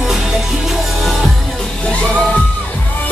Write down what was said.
That you know I know.